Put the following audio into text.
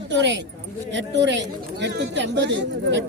800, 800, 850.